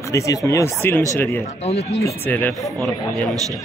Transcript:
خديتي 68 المشرة ديالك. 3400 المشرة.